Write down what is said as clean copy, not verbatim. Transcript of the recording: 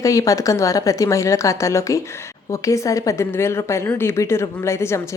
ఇక ఈ పథకం ద్వారా ప్రతి మహిళల ఖాతాలోకి ఒకేసారి 18,000 రూపాయలను డీబీటీ రూపంలో అయితే జమ.